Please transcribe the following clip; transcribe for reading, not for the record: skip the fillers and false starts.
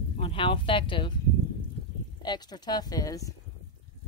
On how effective XtraTuff is.